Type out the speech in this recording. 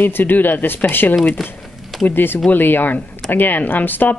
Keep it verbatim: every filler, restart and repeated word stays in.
Need to do that, especially with with this woolly yarn. Again, I'm stopping.